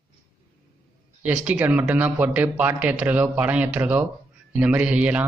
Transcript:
SD card மட்டும்தான் போட்டு பாட்டு ஏற்றுறதோ படம் ஏற்றுறதோ இந்த மாதிரி செய்யலாம்.